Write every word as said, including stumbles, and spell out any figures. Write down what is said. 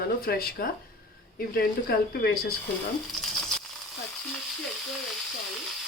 ఫ్రెష్గా. ఇవి రెండు కలిపి వేసేసుకుందాం. పచ్చిమిర్చి ఎక్కువ వేసుకోవాలి.